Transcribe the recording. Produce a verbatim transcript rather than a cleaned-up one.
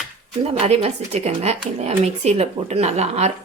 இந்த மாதிரி மசிச்சுக்கோங்க. இல்லையா மிக்சியில் போட்டு நல்லா ஆற.